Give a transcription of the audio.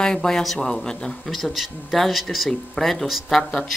И бая слабове, да. Мисля, че даже ще са и предостатъчни.